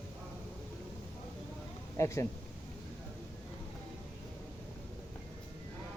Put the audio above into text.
Action.